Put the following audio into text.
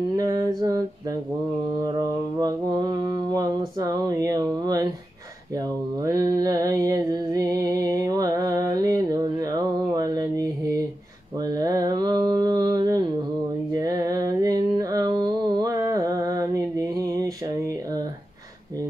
الناس اتقوا ربكم واخشوا يوما لا يجزي والد عن ولده ولا مولود هو جاز عن والده شيئا.